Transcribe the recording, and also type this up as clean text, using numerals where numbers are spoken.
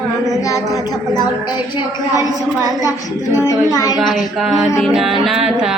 आनंदाचा थकला गायका दीनानाथा.